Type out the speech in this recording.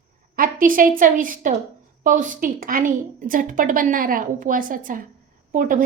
अतिशय चविष्ट, पौष्टिक आणि झटपट बनणारा उपवासाचा पोटभरी.